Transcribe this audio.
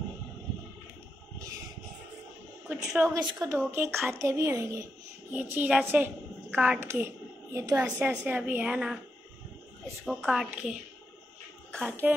कुछ लोग इसको धो के खाते भी होंगे, ये चीज़ ऐसे काट के, ये तो ऐसे ऐसे अभी है ना, इसको काट के खाते।